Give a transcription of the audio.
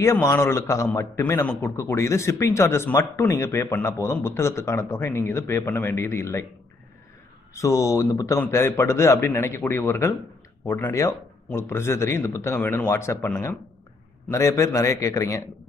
மாணவர்களுக்காக மட்டுமே நம்ம கொடுக்கக்கூடியது. ஷிப்பிங் சார்ஜஸ் மட்டும் நீங்கள் பே பண்ணால் போதும். புத்தகத்துக்கான தொகை நீங்கள் இது பே பண்ண வேண்டியது இல்லை. ஸோ இந்த புத்தகம் தேவைப்படுது அப்படின்னு நினைக்கக்கூடியவர்கள் உடனடியாக உங்களுக்கு ப்ரொசீஜர் தெரியும். இந்த புத்தகம் வேணும்னு வாட்ஸ்அப் பண்ணுங்கள். நிறைய பேர் நிறைய கேட்குறீங்க.